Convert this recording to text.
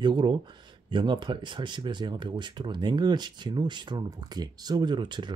역으로 영하 80에서 영하 150도로 냉각을 시킨 후 실온으로 복귀, 서브제로 처리를.